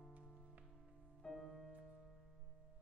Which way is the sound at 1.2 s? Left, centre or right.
Centre.